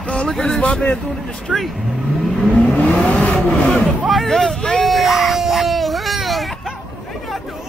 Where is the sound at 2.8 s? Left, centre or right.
Centre.